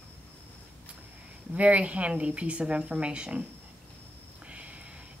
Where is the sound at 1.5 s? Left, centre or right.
Right.